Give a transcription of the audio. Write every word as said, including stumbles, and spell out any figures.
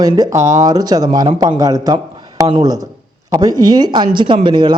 Point ആറ് ശതമാനം പങ്കാളിത്തം ആണുള്ളത്. അപ്പോൾ ഈ അഞ്ച് കമ്പനികൾ.